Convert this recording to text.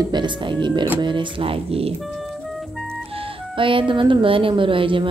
Beres lagi, beres lagi. Oh ya teman-teman yang baru aja.